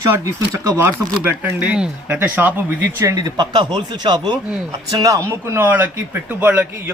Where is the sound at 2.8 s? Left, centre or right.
Right.